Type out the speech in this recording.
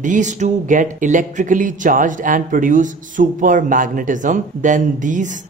These two get electrically charged and produce supermagnetism. Then these